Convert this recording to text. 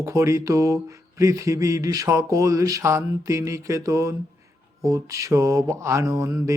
মুখরিত পৃথিবীর সকল শান্তিনিকেতন উৎসব আনন্দে।